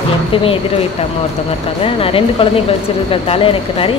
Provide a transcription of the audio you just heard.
எப்பயுமே எதிர் வீட்டு அம்மா ஒருத்தவங்க இருக்காங்க. நான் 2 குழந்தைங்க வச்சுருக்கிறதால எனக்கு நிறைய.